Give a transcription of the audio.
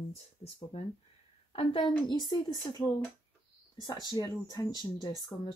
This bobbin. And then you see this little, it's actually a little tension disc on the